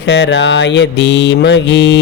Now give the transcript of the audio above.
தீமகி.